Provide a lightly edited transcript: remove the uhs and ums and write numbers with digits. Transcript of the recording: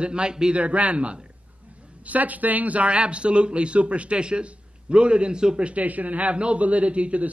It might be their grandmother. Such things are absolutely superstitious, rooted in superstition, and have no validity to the